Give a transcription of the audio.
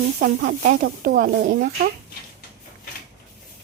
สัมผัสได้ทุกตัวเลยนะคะ